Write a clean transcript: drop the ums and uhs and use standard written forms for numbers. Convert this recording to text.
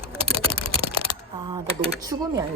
아, 나 너 추구미.